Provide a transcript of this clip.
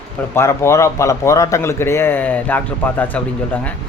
பல போராட்டங்களுக்கு இடையே டாக்டர் பார்த்தாச்சு அப்படின்னு சொல்கிறாங்க.